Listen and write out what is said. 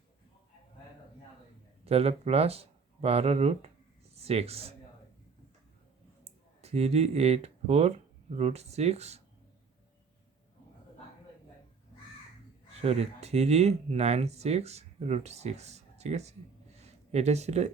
তাহলে plus 12 root 6, 384 root 6, sorry, 396 root 6, ঠিক আছে? এটা ছিল।